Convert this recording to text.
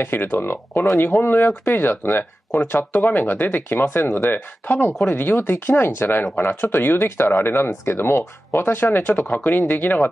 ヒルトンの。この日本の予約ページだとね、このチャット画面が出てきませんので、多分これ利用できないんじゃないのかな。ちょっと利用できたらあれなんですけども、私はね、ちょっと確認できなかっ